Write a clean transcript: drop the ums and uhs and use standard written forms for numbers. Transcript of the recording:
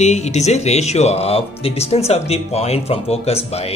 It is a ratio of the distance of the point from focus by